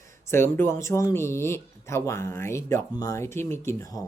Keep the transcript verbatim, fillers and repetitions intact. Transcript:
เสริมดวงช่วงนี้ถวายดอกไม้ที่มีกลิ่นหอม